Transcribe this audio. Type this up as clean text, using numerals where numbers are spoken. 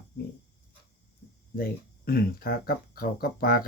มีได้ ค่ากับข้าวกับปลา